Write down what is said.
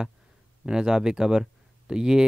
मिन अज़ाब कब्र। तो ये।